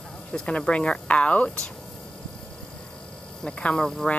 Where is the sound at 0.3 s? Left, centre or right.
Centre.